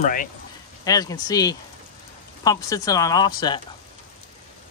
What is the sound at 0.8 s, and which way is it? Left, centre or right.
Speech, centre.